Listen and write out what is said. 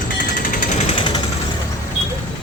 (no speech)